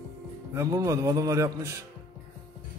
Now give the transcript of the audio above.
Ben bulmadım. Adamlar yapmış.